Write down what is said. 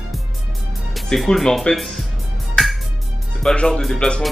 C'est cool, mais en fait, c'est pas le genre de déplacement.